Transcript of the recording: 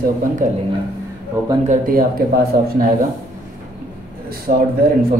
Open कर लेना है। ओपन करते ही आपके पास ऑप्शन आएगा सॉफ्टवेयर।